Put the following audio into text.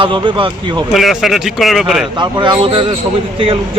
হবে বা কি হবে, মানে রাস্তাটা ঠিক করার ব্যাপারে। হ্যাঁ, তারপরে আমাদের সমিতির থেকে লোকজন।